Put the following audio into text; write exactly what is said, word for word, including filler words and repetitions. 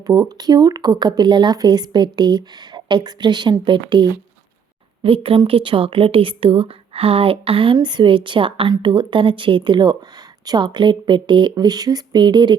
Cute కుక్క పిల్లలా face పెట్టి, ఎక్స్ప్రెషన్ పెట్టి, విక్రమ్కి చాక్లెట్ ఇస్తూ "హాయ్, I'm స్వేచ్ఛ" అంటూ తన చేతిలో చాక్లెట్ పెట్టి, "wish you speedy.